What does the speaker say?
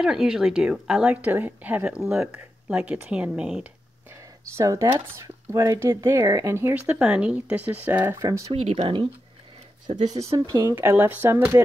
I don't usually do. I like to have it look like it's handmade. So that's what I did there. And here's the bunny. This is from Sweetie Bunny. So this is some pink. I left some of it.